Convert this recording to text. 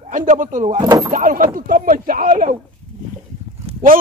عنده بطل. تعالوا خل تطمن، تعالوا.